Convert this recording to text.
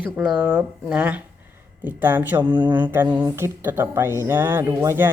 ทุก love นะ ติดตามชมกันคลิปต่อๆไปนะ ดูว่าย่า